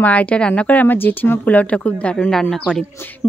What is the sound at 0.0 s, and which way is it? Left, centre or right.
Speech, left.